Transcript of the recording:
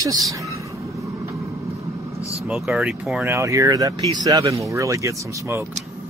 Smoke already pouring out here. That P7 will really get some smoke.